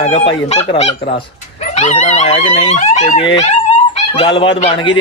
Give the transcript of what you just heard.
میں کہیا بھائی ایہناں توں کرا لو کراس۔ دیکھدا ہن آیا کہ نہیں، تے جے گل بات بن گئی۔